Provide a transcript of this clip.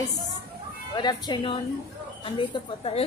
Good afternoon. Andito po tayo.